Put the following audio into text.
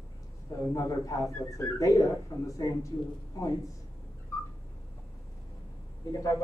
So another path, let's say beta, from the same 2 points. We can talk about